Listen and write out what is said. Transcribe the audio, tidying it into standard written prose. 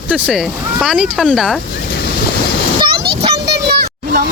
পানি ঠান্ডা। পানি ঠান্ডা না।